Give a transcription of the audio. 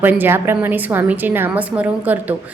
आपण ज्याप्रमाणे स्वामींचे नामस्मरण करतो.